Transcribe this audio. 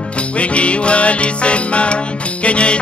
Wengi walisema Kenya.